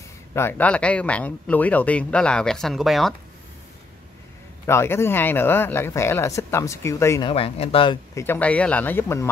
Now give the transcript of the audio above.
Rồi, đó là cái bạn lưu ý đầu tiên, đó là version của BIOS. Rồi cái thứ hai nữa là cái thẻ là System Security nữa các bạn, Enter. Thì trong đây là nó giúp mình.